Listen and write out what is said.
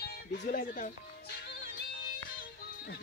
Visualise यता।